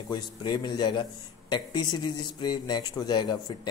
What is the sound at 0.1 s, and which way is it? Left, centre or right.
Speech, centre.